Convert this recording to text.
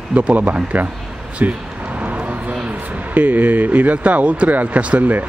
Dopo la banca. Sì. E in realtà oltre al Castellet